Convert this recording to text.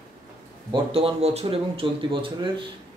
বর্তমান বছর এবং চলতি বছরের।